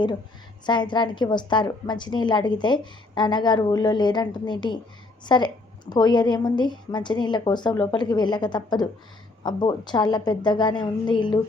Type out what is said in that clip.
లేరు. సాయంత్రానికి వస్తారు. మంచినీళ్ళు అడిగితే నాన్నగారు ఊళ్ళో లేరంటుందేంటి? సరే, పోయేదేముంది, మంచినీళ్ళ కోసం లోపలికి వెళ్ళక తప్పదు. అబ్బో, చాలా పెద్దగానే ఉంది ఇల్లు.